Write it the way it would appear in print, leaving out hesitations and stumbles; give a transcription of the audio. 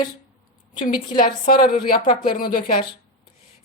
Tüm bitkiler sararır, yapraklarını döker.